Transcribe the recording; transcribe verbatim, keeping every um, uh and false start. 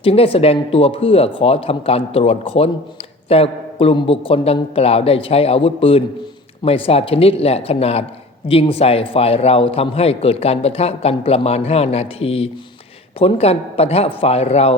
จึงได้แสดงตัวเพื่อขอทำการตรวจค้น แต่กลุ่มบุคคลดังกล่าวได้ใช้อาวุธปืน ไม่ทราบชนิดและขนาดยิงใส่ฝ่ายเราทำให้เกิดการปะทะกันประมาณ ห้า นาที ผลการปะทะฝ่ายเรา